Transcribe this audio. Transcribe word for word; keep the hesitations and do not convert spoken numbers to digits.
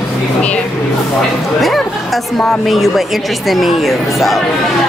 Yeah. They have a small menu, but interesting menu. So.